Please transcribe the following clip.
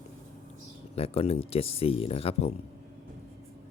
และก็ 174 นะครับผม